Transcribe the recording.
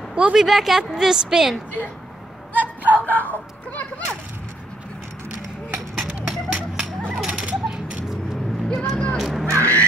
We'll be back after this spin. Let's pogo! Come on, come on. Keep on going.